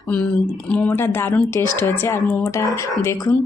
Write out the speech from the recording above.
মোমোটা দারুণ টেস্ট হয়েছে। আর মোমোটা দেখুন।